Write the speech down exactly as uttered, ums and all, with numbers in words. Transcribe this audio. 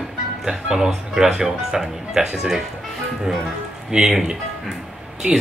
この暮らしをさらに脱出できた。うん、いい意味で。うん。チーズ。